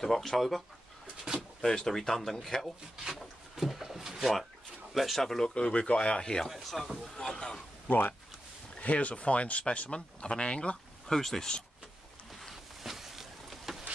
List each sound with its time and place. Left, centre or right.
0.0 s speech: centre
3.0 s drawer open or close: centre
4.9 s speech: centre
5.5 s speech: left
6.5 s speech: centre
7.0 s speech: centre
8.7 s speech: left
11.1 s speech: centre
12.4 s a sound: centre